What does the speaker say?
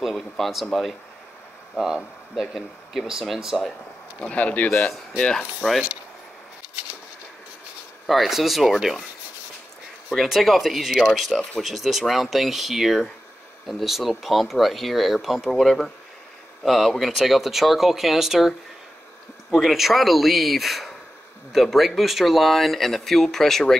Hopefully we can find somebody that can give us some insight on how to do that. Yeah, right? All right, so this is what we're doing. We're going to take off the EGR stuff, which is this round thing here and this little pump right here, air pump or whatever. We're going to take off the charcoal canister. We're going to try to leave the brake booster line and the fuel pressure